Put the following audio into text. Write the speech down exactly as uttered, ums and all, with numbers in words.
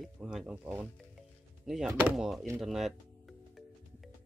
បង្ហាញបងប្អូននេះអាដុំអ៊ីនធឺណិត។